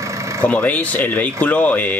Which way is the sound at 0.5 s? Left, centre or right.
Centre.